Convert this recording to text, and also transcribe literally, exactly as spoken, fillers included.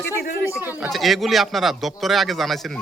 আচ্ছা, এগুলি আপনারা দপ্তরে আগে জানাইছেন?